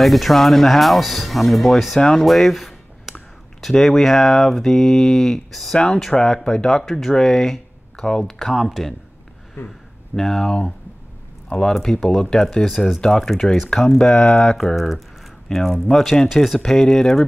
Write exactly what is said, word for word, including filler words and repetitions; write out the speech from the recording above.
Megatron in the house. I'm your boy Soundwave. Today we have the soundtrack by Doctor Dre called Compton. Hmm. Now, a lot of people looked at this as Doctor Dre's comeback or, you know, much anticipated. Everybody